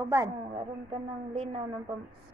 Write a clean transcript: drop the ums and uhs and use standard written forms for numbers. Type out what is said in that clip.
Uban. Oh, aron ka nang linaw ng.